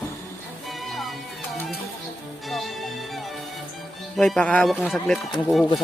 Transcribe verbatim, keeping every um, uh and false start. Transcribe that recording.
Boy, pakahawak ng saglit at maghuhugas.